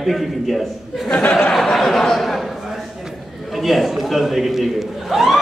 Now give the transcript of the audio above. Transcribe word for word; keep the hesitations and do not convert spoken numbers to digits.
I think you can guess. And yes, it does make it bigger.